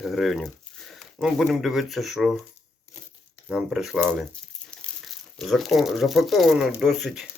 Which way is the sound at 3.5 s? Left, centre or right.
Centre.